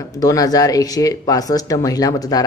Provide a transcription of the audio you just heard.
2165 महिला मतदार.